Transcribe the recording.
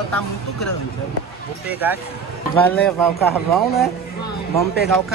Tá muito grande. Eu vou pegar aqui. Vai levar o carvão, né? Vamos pegar o